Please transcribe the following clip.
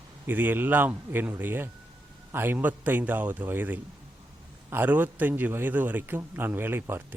இது எல்லாம் என்னுடைய 55வது வயதில். 65 வயது வரைக்கும் நான் வேலை பார்த்தேன்.